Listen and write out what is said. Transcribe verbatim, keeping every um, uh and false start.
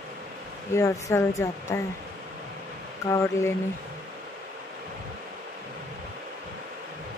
ये हर साल जाता है कावड़ लेने।